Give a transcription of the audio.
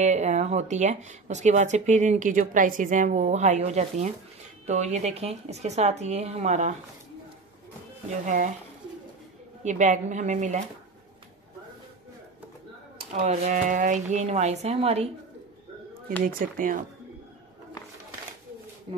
होती है, उसके बाद से फिर इनकी जो प्राइसेस हैं वो हाई हो जाती हैं। तो ये देखें, इसके साथ ये हमारा जो है ये बैग में हमें मिला है और ये इनवाइस है हमारी, ये देख सकते हैं आप।